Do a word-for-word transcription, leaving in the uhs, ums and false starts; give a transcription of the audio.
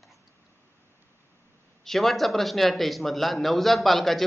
शेवटचा प्रश्न या टेस्टमधला, नवजात बालकाचे.